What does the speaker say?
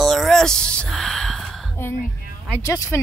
And I just finished.